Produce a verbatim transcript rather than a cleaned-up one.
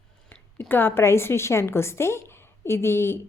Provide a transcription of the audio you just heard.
ఇక ప్రైస్ విషయానికి వస్తే ఇది.